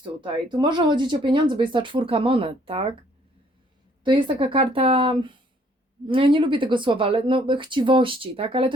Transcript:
Tutaj. Tu może chodzić o pieniądze, bo jest ta czwórka monet, tak? To jest taka karta, no ja nie lubię tego słowa, ale no, chciwości, tak? Ale to